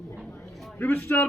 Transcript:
1,5 çarpı.